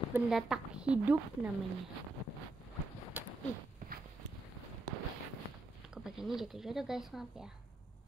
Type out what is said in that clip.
Benda tak hidup namanya. Ih. Kok pakai ini jatuh-jatuh guys, maaf ya.